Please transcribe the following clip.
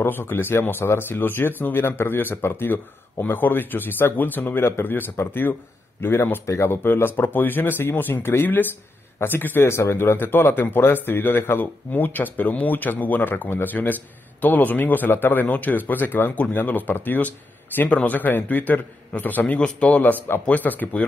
Que les íbamos a dar si los Jets no hubieran perdido ese partido, o mejor dicho, si Zach Wilson no hubiera perdido ese partido, le hubiéramos pegado. Pero las proposiciones seguimos increíbles, así que ustedes saben, durante toda la temporada este video ha dejado muchas, pero muchas muy buenas recomendaciones. Todos los domingos en la tarde noche, después de que van culminando los partidos, siempre nos dejan en Twitter nuestros amigos todas las apuestas que pudieron.